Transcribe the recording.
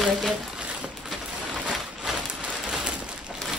Like it.